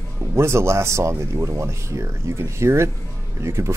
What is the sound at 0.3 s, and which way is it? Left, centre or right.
Speech, right.